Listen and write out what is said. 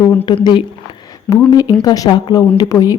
ఉంటుంది. భూమి ఇంకా షాక్లో ఉండిపోయి.